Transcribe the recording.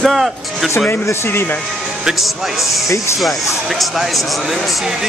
What's the name of the CD, man? Big Slice. Big Slice. Big Slice is the name of the CD.